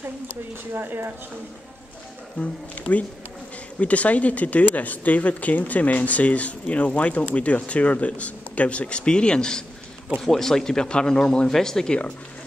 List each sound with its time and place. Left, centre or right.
0.7 s speech: right
2.4 s speech: left; by 12.0 s centre